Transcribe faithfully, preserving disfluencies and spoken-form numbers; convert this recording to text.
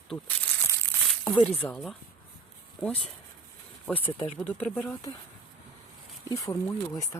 Тут вирізала. Ось. Ось це теж буду прибирати. І формую ось так.